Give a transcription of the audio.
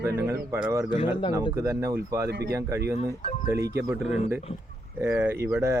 ഉൽപ്പന്നങ്ങൾ, പഴവർഗ്ഗങ്ങൾ നമുക്ക് തന്നെ ഉൽപ്പാദിപ്പിക്കാൻ കഴിയുമെന്ന് തെളിയിക്കപ്പെട്ടിട്ടുണ്ട്. ഇവിടെ.